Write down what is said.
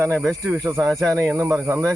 Best wishes ആശാനെ എന്നും പറഞ്ഞ് സന്ദേശം.